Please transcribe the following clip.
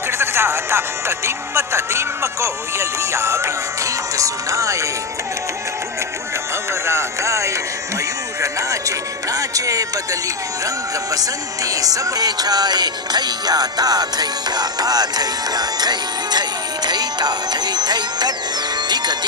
तदिम्म तदिम्म कोयलिया भी गीत सुनाए, गुन गुन गुन गुन भवरा गाए, मयूर नाचे नाचे बदली रंग बसंती सब छाए, थैया ता थैया आ थैया थै थै थै ता थै थै तत् दिग।